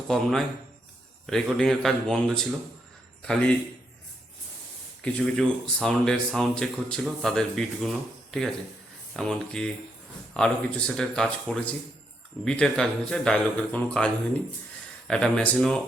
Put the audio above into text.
কম নয়, রেকর্ডিংয়ের কাজ বন্ধ ছিল, খালি কিছু কিছু সাউন্ডের সাউন্ড চেক হচ্ছিল, তাদের বিটগুলো, ঠিক আছে। এমনকি আরও কিছু সেটের কাজ করেছি, বিটের কাজ হয়েছে, ডায়লগের কোনো কাজ হয়নি। একটা মেশিনও।